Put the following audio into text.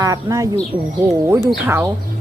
าดน่าอยู่ โอ้โห ดูเขา